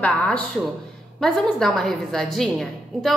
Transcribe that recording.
Baixo, mas vamos dar uma revisadinha? Então,